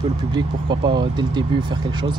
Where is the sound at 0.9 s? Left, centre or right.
Centre.